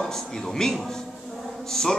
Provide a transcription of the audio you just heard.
Y domingos. Solo